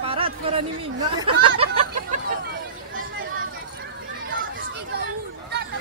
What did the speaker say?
Parat fără nimic, da?